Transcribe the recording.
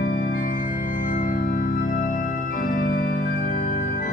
(no speech)